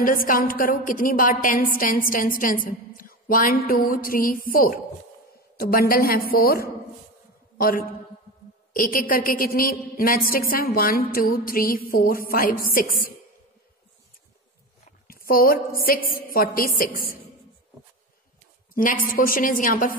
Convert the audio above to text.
Bundles count करो, कितनी बार tens tens tens tens है, 1 2 3 4, तो बंडल है 4 और एक एक करके कितनी मैच स्टिक्स हैं, 1 2 3 4 5 6, 4 6 46। Next question is, यहाँ पर।